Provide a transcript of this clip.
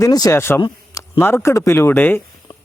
ഇതിനുശേഷം നറുക്കെടുപ്പിലൂടെ.